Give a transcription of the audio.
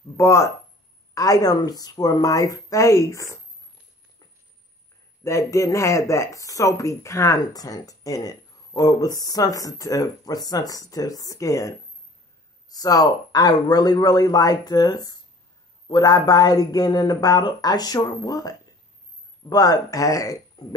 bought items for my face that didn't have that soapy content in it, or it was sensitive for sensitive skin. So I really, really like this. Would I buy it again in the bottle? I sure would. But hey,